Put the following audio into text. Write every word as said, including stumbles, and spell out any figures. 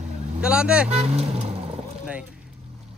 चला दे नहीं।